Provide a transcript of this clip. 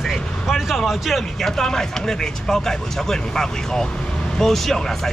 我跟你讲哦，这个物件大卖场咧卖一包盖无超过200几块，无俗啦，师。